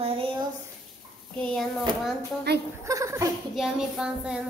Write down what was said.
Mareos que ya no aguanto. Ay. Ya mi panza ya no.